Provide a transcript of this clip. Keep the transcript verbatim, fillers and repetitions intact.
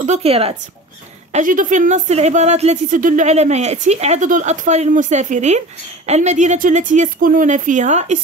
ذكرت. أجد في النص العبارات التي تدل على ما يأتي: عدد الأطفال المسافرين، المدينة التي يسكنون فيها.